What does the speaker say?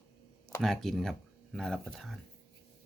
น่ากินครับ น่ารับประทาน